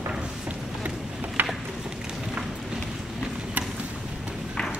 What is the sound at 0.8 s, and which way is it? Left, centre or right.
Vehicle, right.